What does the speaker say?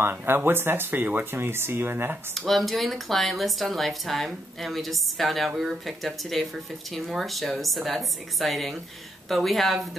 What's next for you? What can we see you in next? Well, I'm doing The Client List on Lifetime, and we just found out we were picked up today for 15 more shows, so that's exciting. But we have the